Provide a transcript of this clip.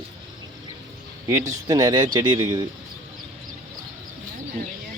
வீட்டை சுற்றி நிறையா செடி இருக்குது.